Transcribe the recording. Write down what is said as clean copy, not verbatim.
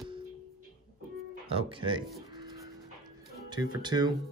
Okay. 2 for 2.